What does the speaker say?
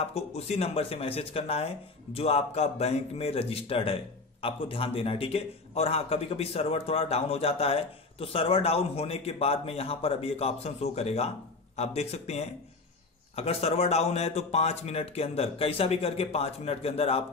आपको उसी नंबर से मैसेज करना है जो आपका बैंक में रजिस्टर्ड है, आपको ध्यान देना है, ठीक है। और हाँ, कभी कभी सर्वर थोड़ा डाउन हो जाता है, तो सर्वर डाउन होने के बाद में यहाँ पर अभी एक ऑप्शन शो करेगा, आप देख सकते हैं। अगर सर्वर डाउन है तो 5 मिनट के अंदर कैसा भी करके 5 मिनट के अंदर आप।